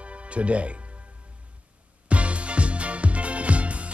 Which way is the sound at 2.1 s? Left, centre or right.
Right.